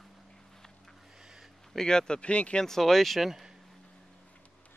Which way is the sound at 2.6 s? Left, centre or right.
Centre.